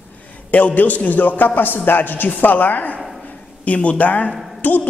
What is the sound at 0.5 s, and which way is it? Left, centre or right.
A man's voice, left.